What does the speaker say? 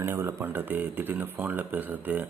நினைவுகளை பண்ணுறது, திடீர்னு ஃபோனில் பேசுறது.